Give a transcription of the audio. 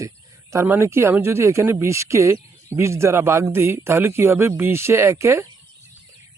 তার মানে কি, আমি যদি এখানে 20কে 20 দ্বারা ভাগ দিই তাহলে কি হবে, 20-এ একে।